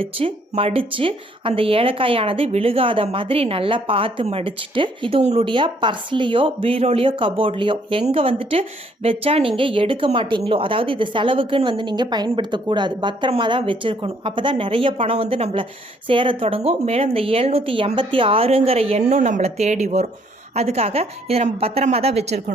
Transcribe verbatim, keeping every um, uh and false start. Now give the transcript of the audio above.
வச்சு மடித்து அந்த ஏலக்காயானது விழுகாத மாதிரி நல்லா பார்த்து மடிச்சுட்டு, இது உங்களுடைய பர்ஸ்லேயோ பீரோலையோ கபோர்ட்லேயோ எங்கே வந்துட்டு வச்சா நீங்கள் எடுக்க மாட்டீங்களோ, அதாவது இது செலவுக்குன்னு வந்து நீங்கள் பயன்படுத்தக்கூடாது, பத்திரமா தான் வச்சுருக்கணும். அப்போ தான் நிறைய பணம் வந்து நம்மளை சேர தொடங்கும். மேலும் இந்த எழுநூற்றி எண்பத்தி ஆறுங்கிற எண்ணம் நம்மளை தேடி வரும். அதுக்காக இதை நம்ம பத்திரமா தான் வச்சுருக்கணும்.